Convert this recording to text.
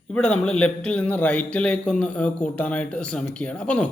ഇവിടെ നമ്മൾ ലെഫ്റ്റിൽ നിന്ന് റൈറ്റിലേക്കൊന്ന് കൂട്ടാനായിട്ട് ശ്രമിക്കുകയാണ്. അപ്പോൾ നോക്കുക.